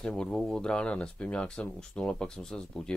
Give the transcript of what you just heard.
Od 2 od rána nespím, nějak jsem usnul a pak jsem se zbudil.